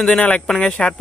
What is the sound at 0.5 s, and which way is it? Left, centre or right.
Speech, left.